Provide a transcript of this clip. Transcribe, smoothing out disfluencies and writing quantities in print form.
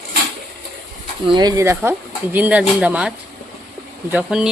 এই যে দেখো জিন্দা জিন্দা মাছ যখন।